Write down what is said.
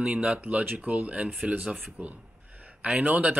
Not logical and philosophical. I know that.